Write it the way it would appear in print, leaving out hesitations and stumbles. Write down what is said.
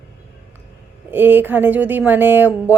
এখানে যদি মানে।